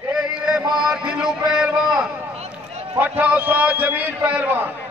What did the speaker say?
اے ہیوے مہر دلو پہلوان، پٹھا استاد جمیل پہلوان۔